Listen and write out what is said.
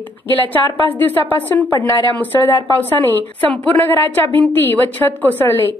गेल्या 4-5 दिवसापासून पडणाऱ्या मुसळधार पावसाने संपूर्ण घराच्या भिंती व छत कोसळले.